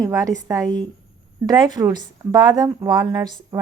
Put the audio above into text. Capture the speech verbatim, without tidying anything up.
నివారిస్తాయి. Dry fruits, బాదం, walnuts.